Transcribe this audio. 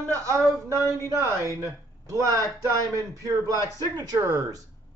Of 99, Black Diamond Pure Black Signatures.